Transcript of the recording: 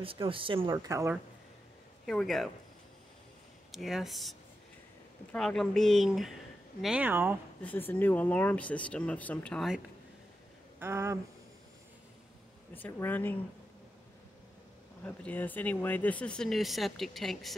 Let's go similar color. Here we go. Yes. The problem being now, this is a new alarm system of some type. Is it running? I hope it is. Anyway, this is the new septic tank.